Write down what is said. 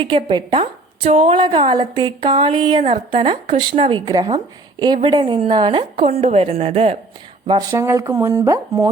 പ്പെട്ട ചോളകാലത്തെ കാളീയ നർത്തന കൃഷ്ണ വിഗ്രഹം എവിടെ നിന്നാണ് കൊണ്ടുവരുന്നത്? വർഷങ്ങൾക്ക് മുൻപ്.